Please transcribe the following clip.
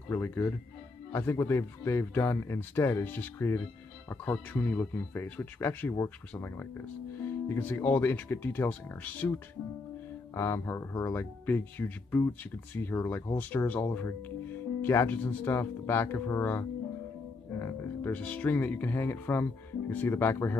Really good. I think what they've done instead is just created a cartoony looking face, which actually works for something like this. You can see all the intricate details in her suit, her like big huge boots. You can see her like holsters, all of her gadgets and stuff. The back of her, there's a string that you can hang it from. You can see the back of her hair.